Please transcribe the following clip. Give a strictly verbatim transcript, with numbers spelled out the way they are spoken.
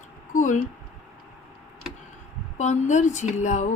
કુલ પંદર જિલ્લાઓ.